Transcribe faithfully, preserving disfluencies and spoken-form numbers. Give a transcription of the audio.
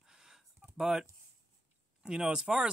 But, you know, as far as